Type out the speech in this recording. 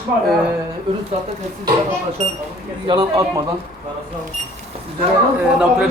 Ürün sattık sizlere arkadaşlar yalan atmadan sizlere natürel.